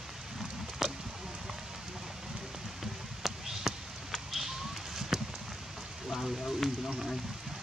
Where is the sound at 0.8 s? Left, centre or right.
Centre.